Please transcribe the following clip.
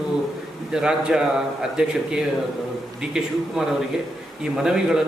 ರಾಜ್ಯ ಅಧ್ಯಕ್ಷ DK Shivakumar ಅವರಿಗೆ ಈ ಮನವಿಗಳನ್ನು.